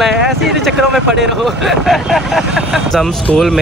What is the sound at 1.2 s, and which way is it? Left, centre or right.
Speech, centre.